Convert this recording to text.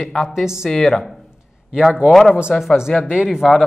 à terceira. E agora você vai fazer a derivada.